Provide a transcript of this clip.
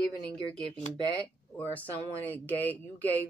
Giving and you're giving back, or someone you gave.